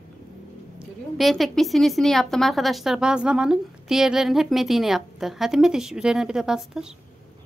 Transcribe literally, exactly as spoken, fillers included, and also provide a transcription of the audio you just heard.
Görüyor musun? Ben tek bir sinisini yaptım arkadaşlar bazlamanın. Diğerlerini hep Medine yaptı. Hadi Mediş, üzerine bir de bastır.